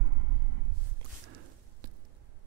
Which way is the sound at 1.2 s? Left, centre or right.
Right.